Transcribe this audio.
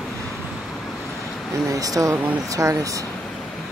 And they stole one of the TARDIS.